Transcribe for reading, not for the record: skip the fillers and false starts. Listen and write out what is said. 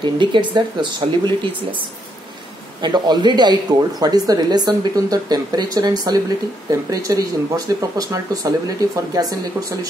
Indicates that the solubility is less. And already I told what is the relation between the temperature and solubility. Temperature is inversely proportional to solubility for gas in liquid solution.